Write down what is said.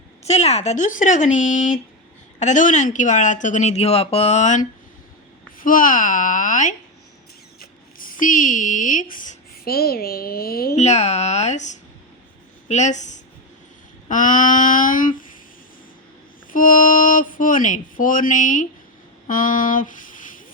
चला, आता दुसरं गणित. आता दोन अंकी बाळाचं गणित घेऊ आपण. 5 6 7 plus 4, 4 नाही, 4 नाही.